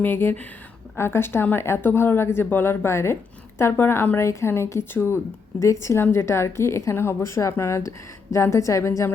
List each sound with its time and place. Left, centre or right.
0.0 s a woman's voice: left